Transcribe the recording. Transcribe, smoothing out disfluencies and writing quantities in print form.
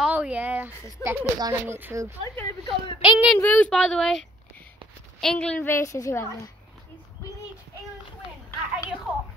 Oh yeah, that's definitely gone on YouTube. England rules, by the way. England versus whoever. We need England to win at 8 o'clock.